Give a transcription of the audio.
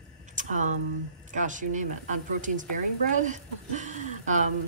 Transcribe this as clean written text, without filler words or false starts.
Gosh, you name it, on protein-sparing bread.